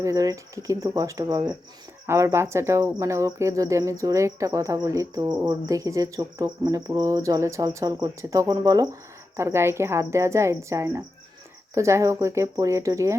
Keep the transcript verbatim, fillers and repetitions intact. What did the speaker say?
ভেতরে ঠিকই কিন্তু কষ্ট পাবে। আবার বাচ্চাটাও মানে ওকে যদি আমি জোরে একটা কথা বলি তো ওর দেখি যে চোখ টোক মানে পুরো জলে ছলছল করছে, তখন বলো তার গায়ে কি হাত দেওয়া যায়? যায় না। তো যাই হোক, ওকে পরিয়ে টরিয়ে।